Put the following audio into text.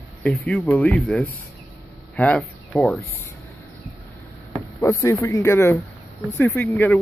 If you believe this, half horse. Let's see if we can get a.